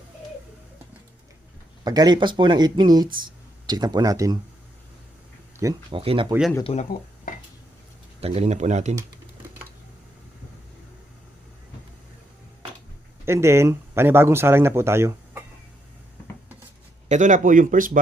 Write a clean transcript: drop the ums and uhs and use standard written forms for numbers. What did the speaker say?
Pagkalipas po ng 8 minutes, check na po natin. Yun, okay na po yan. Luto na po. Tanggalin na po natin. And then, panibagong salang na po tayo. Ito na po yung first batch.